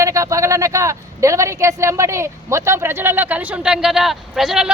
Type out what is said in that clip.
పగలనక డెలివరీ కేసులు వెంబడి మొత్తం ప్రజలలో కలిసి ఉంటాం కదా, ప్రజలలో.